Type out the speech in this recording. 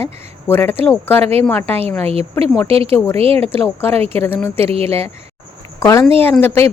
ஒரு இடத்துல உட்காரவே மாட்டான். இவனை எப்படி மொட்டை அடிக்க ஒரே இடத்துல உட்கார வைக்கிறதுன்னு தெரியல. குழந்தையா இருந்தப்ப.